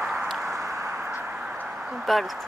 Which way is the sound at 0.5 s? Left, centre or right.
Right.